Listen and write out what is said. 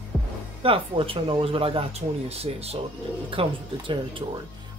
Got 4 turnovers, but I got 20 assists, so it comes with the territory.